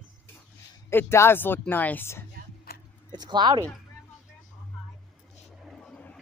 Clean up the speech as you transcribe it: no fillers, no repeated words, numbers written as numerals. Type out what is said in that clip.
It does look nice. It's cloudy.